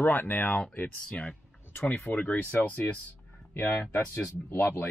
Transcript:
Right now it's, you know, 24 degrees Celsius, you know, that's just lovely.